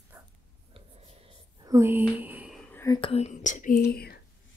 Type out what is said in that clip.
We are going to be